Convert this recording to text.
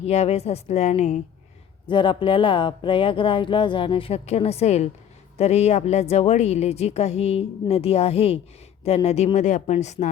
यावेळेस असल्याने जर आपल्याला प्रयागराजला जाणं शक्य नसेल तरी आपल्या जवळील जी काही नदी आहे त्या नदीमध्ये आपण स्नान.